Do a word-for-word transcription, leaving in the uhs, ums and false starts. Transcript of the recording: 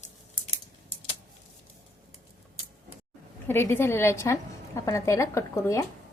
Ready झालेला आहे छान. आपण आता याला कट करूया.